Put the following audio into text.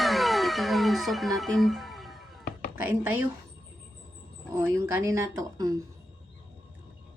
Ito yung soup natin. Kain tayo. Oh, yung kanin na to.